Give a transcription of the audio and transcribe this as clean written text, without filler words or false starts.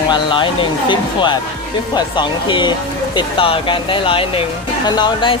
วัน100 flip ขวด flip ขวด2ที ติดต่อกันได้100ถ้าน้องได้